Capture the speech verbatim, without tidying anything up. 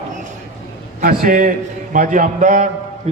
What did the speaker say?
असे माजी आमदार.